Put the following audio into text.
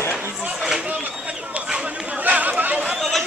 Hizi.